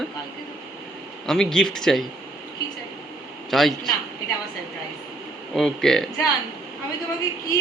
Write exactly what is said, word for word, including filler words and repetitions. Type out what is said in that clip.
কালকে তো। আমি গিফট চাই। কি চাই? চাই। না, এটা আমার সারপ্রাইজ। ওকে। জান, আমি তোমাকে কি।